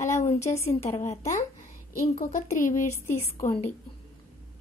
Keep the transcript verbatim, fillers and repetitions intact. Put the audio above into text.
అలా ఉంచేసిన తర్వాత ఇంకొక త్రీ బీడ్స్ తీసుకోండి.